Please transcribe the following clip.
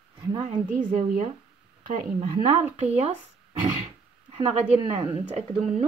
هنا عندي زاوية قائمة. هنا القياس حنا غادي نتاكدوا منه.